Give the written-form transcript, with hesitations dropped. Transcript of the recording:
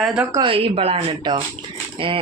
ഇതൊക്കെ ഇവളാണ് കേട്ടോ.